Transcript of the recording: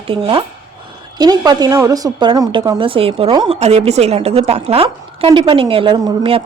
இருக்கீங்களா? இன்றைக்கி பார்த்தீங்கன்னா ஒரு சூப்பரான முட்டை குழம்பு தான் செய்ய போகிறோம். அது எப்படி செய்யலான்றது பார்க்கலாம். கண்டிப்பாக நீங்கள் எல்லோரும் முழுமையாக.